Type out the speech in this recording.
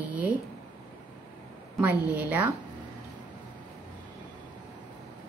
നെയ്യ്, മല്ലിയില.